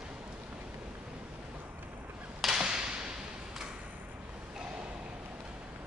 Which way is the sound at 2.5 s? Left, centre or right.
Right.